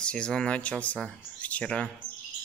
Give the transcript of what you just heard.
Сезон начался вчера.